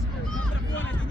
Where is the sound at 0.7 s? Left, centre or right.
Left.